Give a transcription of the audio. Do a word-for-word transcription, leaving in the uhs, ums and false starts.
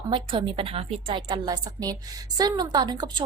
ไม่เคยมีปัญหาผิดใจกันเลยสักนิด ซึ่งหนุ่มต่อถึงกับชม